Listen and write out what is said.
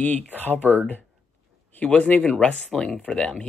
Covered. He wasn't even wrestling for them.